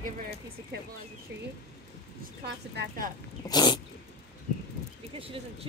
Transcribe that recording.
Give her a piece of kibble as a treat. She coughs it back up. Because she doesn't chew.